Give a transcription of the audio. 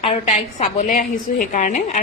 আৰু তাইক চাবলৈ আহিছোঁ সেইকাৰণে।